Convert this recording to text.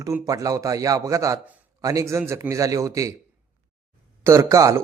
उलटून पडला होता. या अपघातात अनेक जण जखमी झाले होते. तर काल.